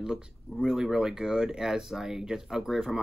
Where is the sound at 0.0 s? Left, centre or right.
Centre.